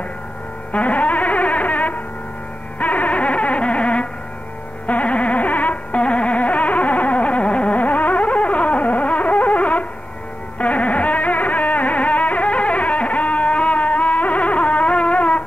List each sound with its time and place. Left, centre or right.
0.7 s music: left
2.8 s a sound: left
10.6 s carnatic music: left